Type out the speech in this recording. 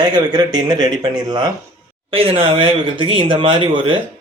வேக வைக்கிற dinner ready பண்ணிடலாம். இப்போ இதை நான் வேக வைக்கிறதுக்கு இந்த மாதிரி ஒரு